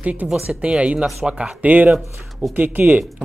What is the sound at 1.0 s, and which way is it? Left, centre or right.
Speech, centre.